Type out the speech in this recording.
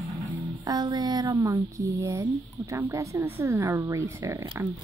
A little monkey head, which I'm guessing this is an eraser. I'm